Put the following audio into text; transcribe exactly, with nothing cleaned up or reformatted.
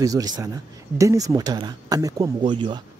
Vizuri sana. Dennis Motara amekuwa mgonjwa.